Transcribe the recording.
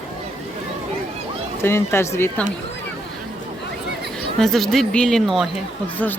То він теж звідти. У мене завжди білі ноги. От завжди.